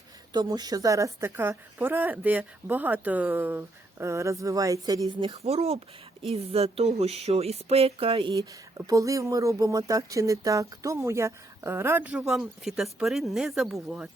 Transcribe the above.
Тому що зараз така пора, де багато розвивається різних хвороб із-за того, що і спека, і полив ми робимо так чи не так. Тому я раджу вам фітоспорин не забувати.